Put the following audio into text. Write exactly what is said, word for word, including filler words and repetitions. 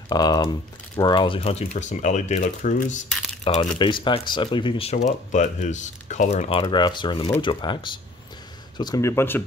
Um, we're obviously hunting for some Elly De La Cruz. Uh, in the base packs, I believe he can show up, but his color and autographs are in the Mojo packs. So it's gonna be a bunch of